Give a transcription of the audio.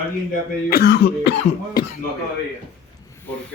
¿Alguien le ha pedido que mueva? No todavía. Porque